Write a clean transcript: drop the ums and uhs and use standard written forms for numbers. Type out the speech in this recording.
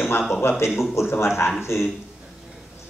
มาบอกว่าเป็นมงกุฎกรรมฐานคือ